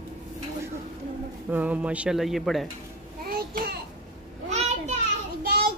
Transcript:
हाँ माशाल्लाह ये बड़ा है।